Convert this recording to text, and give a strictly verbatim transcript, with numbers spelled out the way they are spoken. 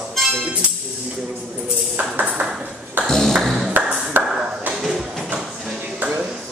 Really?